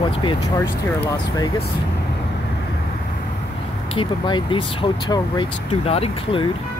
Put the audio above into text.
What's being charged here in Las Vegas. Keep in mind these hotel rates do not include